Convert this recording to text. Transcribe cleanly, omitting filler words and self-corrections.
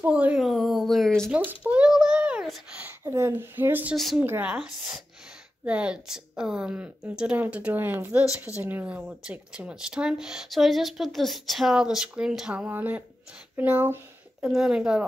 Spoilers, no spoilers! And then here's just some grass that I didn't have to do any of this because I knew that would take too much time. So I just put this towel, this green towel on it for now. And then I got